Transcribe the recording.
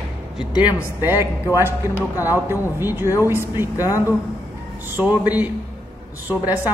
De termos técnicos, eu acho que no meu canal tem um vídeo eu explicando sobre essa